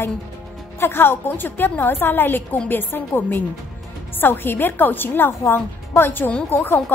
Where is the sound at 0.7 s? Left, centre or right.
Left.